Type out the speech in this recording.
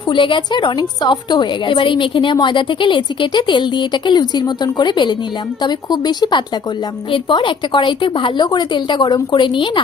ফুলে গেছে আর অনেক সফট হয়ে গেছে। এবার এই মেখে নেওয়া ময়দা থেকে লেচি কেটে তেল দিয়ে এটাকে লুচির মতন করে বেলে নিলাম, তবে খুব বেশি পাতলা করলাম না। এরপর একটা কড়াইতে ভালো করে তেলটা গরম করে নিয়ে।